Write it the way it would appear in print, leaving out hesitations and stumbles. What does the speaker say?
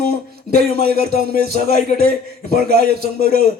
ദൈവമായ കർത്താവ് നമ്മെ സഹായിക്കട്ടെ. ഇപ്പോൾ ഗായക സംഘം.